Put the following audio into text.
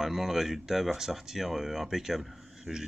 Normalement, le résultat va ressortir impeccable. Je l'ai